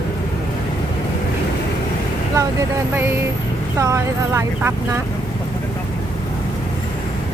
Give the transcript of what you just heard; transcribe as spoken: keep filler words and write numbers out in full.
เราจะเดินไป ซอยละลายซับนะ